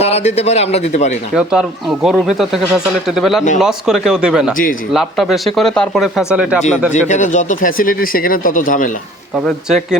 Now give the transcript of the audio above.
তারা দিতে পারে, আমরা দিতে পারি না। কেউ তো আর গরুর ভিতর থেকে ফ্যাসিলিটি দেবে না, লস করে কেউ দেবে না। জি। লাভটা বেশি করে তারপরে ফ্যাসিলিটি আপনাদেরকে যেখানে যত ফ্যাসিলিটি সেখানে তত ঝামেলা। তবে যে।